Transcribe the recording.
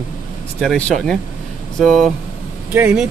Secara shortnya. So okay, ini.